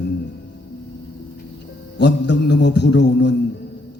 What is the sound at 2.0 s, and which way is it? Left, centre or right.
Mantra, left.